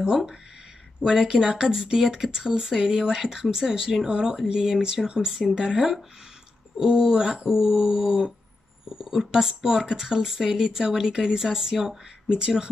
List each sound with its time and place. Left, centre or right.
0.0 s speech: centre